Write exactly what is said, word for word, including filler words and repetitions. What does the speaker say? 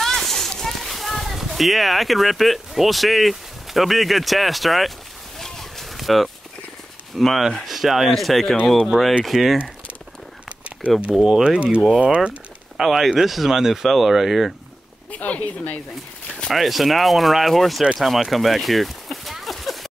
Yeah, I could rip it. We'll see. It'll be a good test, right? Uh, my stallion's That is so damn taking a little funny. break here. Good boy, you are. I like, this is my new fella right here. Oh, he's amazing. All right, so now I want to ride horse every time I come back here.